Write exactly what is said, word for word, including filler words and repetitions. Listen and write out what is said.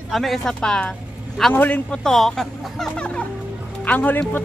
Ah, may isa pa. Ang huling putok. Ang huling putok.